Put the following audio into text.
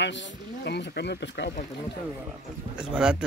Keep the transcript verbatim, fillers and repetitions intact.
Estamos sacando el pescado para que no se desbarate. Es barato.